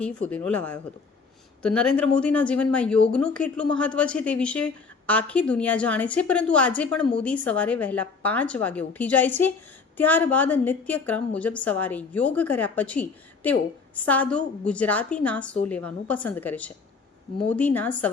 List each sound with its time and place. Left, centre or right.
0.0 s speech: centre